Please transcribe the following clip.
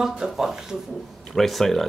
Not the Right side lah.